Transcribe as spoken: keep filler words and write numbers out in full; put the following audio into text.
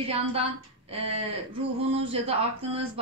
Yandan e, ruhunuz ya da aklınız.